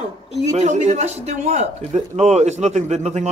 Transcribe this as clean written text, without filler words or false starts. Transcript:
And you told me the machine didn't work. No, it's nothing. There's nothing.